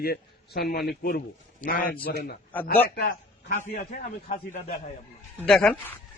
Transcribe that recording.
সম্মানী করব না, একবারে না। আর একটা খাসি আছে, আমি খাসিটা দেখাই আপনার। দেখান।